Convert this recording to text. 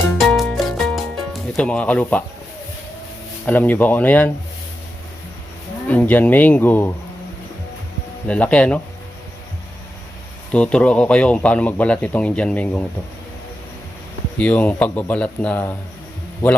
Ito mga kalupa. Alam niyo ba kung ano yan? Indian mango. Lalaki ano? Tuturo ako kayo kung paano magbalat nitong Indian mango ito. Yung pagbabalat na walang